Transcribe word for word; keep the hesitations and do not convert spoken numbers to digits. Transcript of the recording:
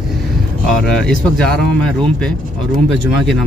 और इस वक्त जा रहा हूँ मैं रूम पे, और रूम पे जुमा की नमाज।